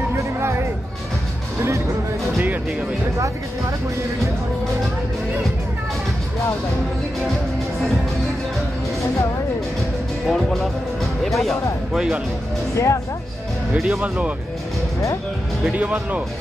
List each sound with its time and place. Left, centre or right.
0.4 s music: right
10.2 s speech: centre
12.7 s speech: left
13.7 s speech: centre
15.6 s speech: right